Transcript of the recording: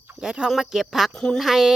ยายทองมาเก็บผักหุ่นไฮ